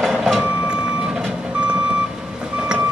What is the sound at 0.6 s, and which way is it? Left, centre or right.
Vehicle, centre.